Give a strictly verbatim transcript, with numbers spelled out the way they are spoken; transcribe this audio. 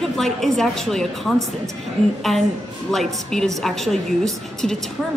Of light is actually a constant, and light speed is actually used to determine.